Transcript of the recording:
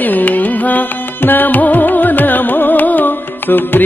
నమో నమో.